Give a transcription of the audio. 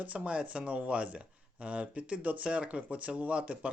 Що це мається на увазі? Піти до церкви, поцілувати.